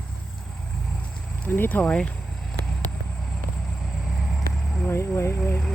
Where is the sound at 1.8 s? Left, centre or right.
Left.